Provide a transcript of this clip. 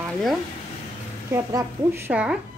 Que é pra puxar.